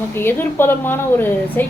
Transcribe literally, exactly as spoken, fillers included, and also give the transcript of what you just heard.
நமக்கு எதிர்பதமான ஒரு.